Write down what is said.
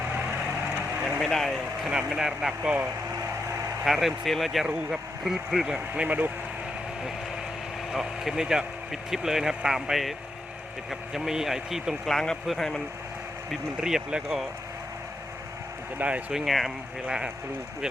ยังไม่ได้ขนาดไม่ได้ระดับก็ ถ้าเริ่มเซียนแล้วจะรู้ครับพรืดพรืดแล้วนี่มาดู นี่ ก็คลิปนี้จะปิดคลิปเลยนะครับ ตามไป ปิดครับจะมีไอ้ที่ตรงกลางครับ เพื่อให้มัน ดินมันเรียบแล้วก็ มันจะได้สวยงามเวลาปลูกเว